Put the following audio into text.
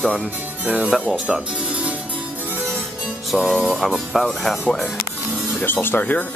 Done, and that wall's done. So I'm about halfway. I guess I'll start here.